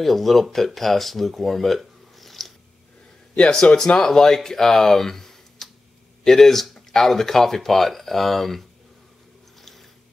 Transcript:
Maybe a little bit past lukewarm, but yeah, so it's not like it is out of the coffee pot.